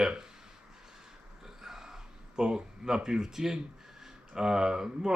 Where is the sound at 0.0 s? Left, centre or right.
Centre.